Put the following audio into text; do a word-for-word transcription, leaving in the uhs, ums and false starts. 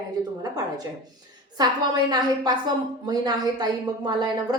आहे जे तुम्हाला पाळायचे आहे. सातवा महिना आहे, पाचवा महिना आहे ताई, मग मला आहे ना व्रत.